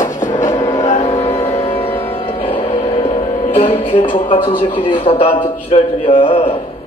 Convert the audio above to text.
이런 개족 같은 새끼들이 다 나한테 지랄들이야.